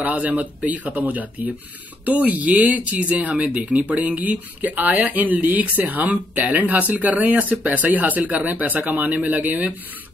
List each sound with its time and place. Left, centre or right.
0.0 s speech: right